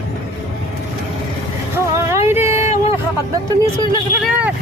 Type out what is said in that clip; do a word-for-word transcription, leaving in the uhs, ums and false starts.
হায় রে, আমার হাত ব্যাগটা নিয়ে চলে গেল রে।